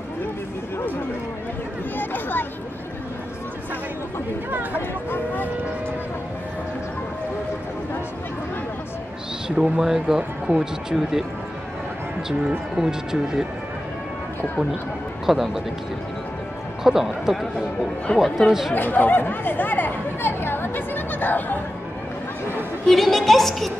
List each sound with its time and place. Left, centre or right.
2.0 s a sound: left
4.7 s speech: left
9.6 s speech: centre
12.3 s speech: centre
15.2 s speech: centre
16.8 s a woman's voice: centre
18.1 s speech: left
18.5 s speech: centre
18.8 s speech: left
22.8 s a woman's voice: centre